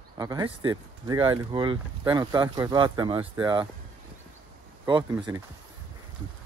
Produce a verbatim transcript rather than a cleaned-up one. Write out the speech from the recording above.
Aga hästi, igal juhul tänud taas kord vaatamast ja kohtumiseni!